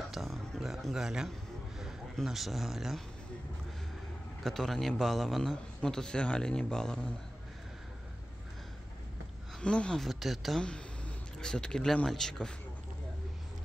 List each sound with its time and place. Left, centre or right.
0.1 s a sound: centre
2.1 s a man's voice: centre
4.4 s a man's voice: centre
9.6 s speech: centre
10.0 s a man's voice: centre